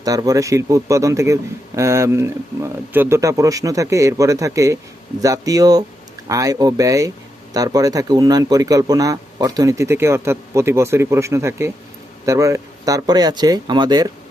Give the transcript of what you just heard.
তারপরে শিল্প উৎপাদন থেকে 14টা প্রশ্ন থাকে। এরপরে থাকে জাতীয় আয় ও ব্যয়, তারপরে থাকে উন্নয়ন পরিকল্পনা অর্থনীতি থেকে, অর্থাৎ প্রতি বছরই প্রশ্ন থাকে। তারপরে আছে আমাদের।